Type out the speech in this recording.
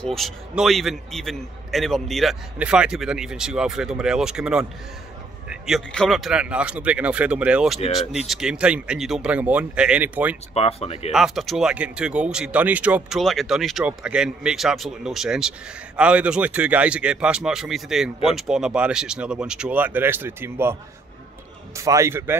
Close. Not even anywhere near it. And the fact that we didn't even see Alfredo Morelos coming on. You're coming up to that international break and Alfredo Morelos needs game time and you don't bring him on at any point. It's baffling again. After Čolak getting 2 goals, he'd done his job. Čolak had done his job. Again, makes absolutely no sense. Ali, there's only 2 guys that get pass marks for me today, and one's Borna Barisic and the other one's Čolak. The rest of the team were 5 at best.